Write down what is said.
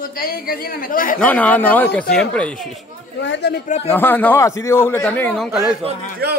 No, no, no, es que siempre. No es de mi propio No, no, así dijo Julio también y nunca lo hizo.